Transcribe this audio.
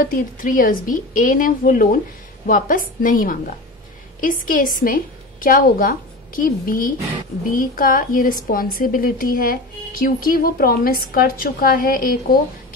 3 years भी ए ने वो लोन वापस नहीं मांगा। इस केस में क्या होगा कि बी का ये रिस्पॉन्सिबिलिटी है, क्योंकि वो प्रॉमिस कर चुका है ए को।